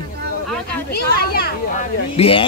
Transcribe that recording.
Aquí o allá. Bien.